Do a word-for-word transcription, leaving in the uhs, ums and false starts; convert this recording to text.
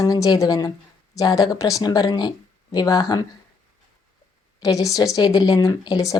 ചെയ്തുവെന്നും ജാതകപ്രശ്നം പറഞ്ഞ് വിവാഹം രജിസ്റ്റർ ചെയ്തില്ലെന്നും എലിസബത്ത്.